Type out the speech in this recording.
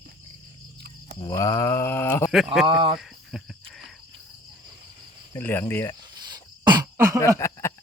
ว้าว อ๋อ เหลืองดีแหละ